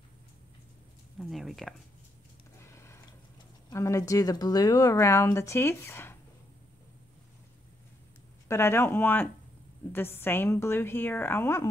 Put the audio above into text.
And there we go. I'm going to do the blue around the teeth, but I don't want the same blue here. I want